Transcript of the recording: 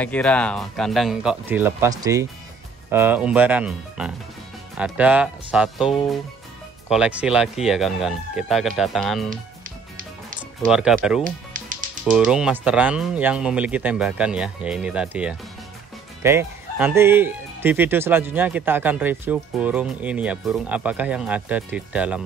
Kira kandang kok dilepas di umbaran. Nah, ada satu koleksi lagi ya kawan-kawan. Kita kedatangan keluarga baru burung masteran yang memiliki tembakan ya. Ya ini tadi ya. Oke, nanti di video selanjutnya kita akan review burung ini ya. Burung apakah yang ada di dalam.